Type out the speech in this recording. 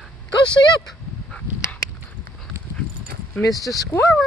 Go see up. Mr. Squirrel.